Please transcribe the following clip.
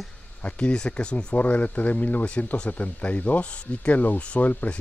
Aquí dice que es un Ford LTD 1972 y que lo usó el presidente.